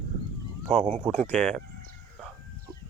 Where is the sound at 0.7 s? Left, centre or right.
Centre.